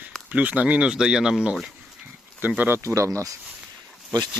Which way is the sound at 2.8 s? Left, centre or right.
Right.